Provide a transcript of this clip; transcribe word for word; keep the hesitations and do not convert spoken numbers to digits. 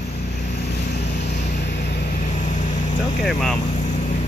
It's okay, Mama.